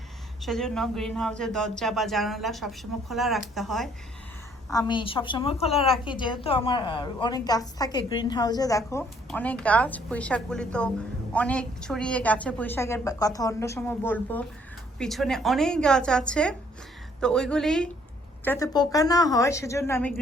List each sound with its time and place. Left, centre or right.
0.4 s speech: centre
4.7 s a woman's voice: centre